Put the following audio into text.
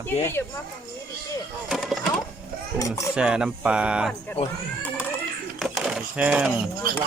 กุ้งแช่น้ำปลา หอยแครง